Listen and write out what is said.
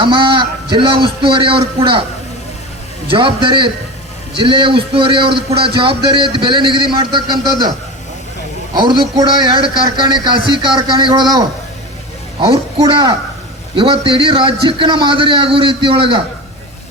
ನಮ್ಮ ಜಿಲ್ಲಾ ಉಸ್ತುವಾರಿ ಅವರು ಕೂಡ ಜವಾಬ್ದಾರಿ ಐತಿ, ಜಿಲ್ಲೆಯ ಉಸ್ತುವಾರಿ ಅವ್ರದ್ದು ಕೂಡ ಜವಾಬ್ದಾರಿ ಐತಿ ಬೆಲೆ ನಿಗದಿ ಮಾಡ್ತಕ್ಕಂಥದ್ದು. ಅವ್ರದ್ದು ಕೂಡ ಎರಡು ಕಾರ್ಖಾನೆ, ಖಾಸಗಿ ಕಾರ್ಖಾನೆಗಳು ಅದಾವ. ಅವ್ರು ಕೂಡ ಇವತ್ತು ಇಡೀ ರಾಜ್ಯಕ್ಕನ ಮಾದರಿ ಆಗೋ ರೀತಿ ಒಳಗ.